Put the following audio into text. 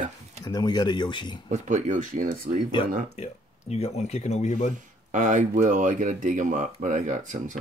And then we got a Yoshi. Let's put Yoshi in a sleeve. Why not? Yeah. You got one kicking over here, bud? I will. I gotta dig him up, but I got some.